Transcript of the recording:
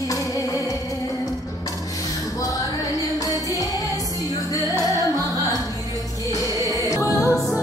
Бар әлемді де сүюді маған үйреткен.